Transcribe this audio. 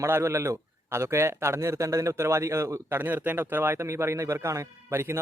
നമ്മളാരും അല്ലല്ലോ. അതൊക്കെ തടഞ്ഞു നിർത്തേണ്ട ഉത്തരവാദിത്തം ഈ പറയുന്ന ഇവർക്കാണ്, ഭരിക്കുന്ന.